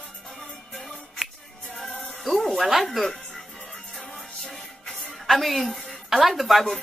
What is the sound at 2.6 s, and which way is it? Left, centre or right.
Speech, centre.